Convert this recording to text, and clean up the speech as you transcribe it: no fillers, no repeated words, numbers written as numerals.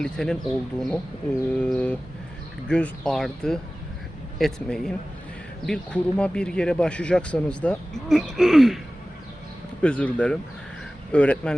Kalitenin olduğunu göz ardı etmeyin. Bir kuruma, bir yere başlayacaksanız da, özür dilerim. Öğretmen.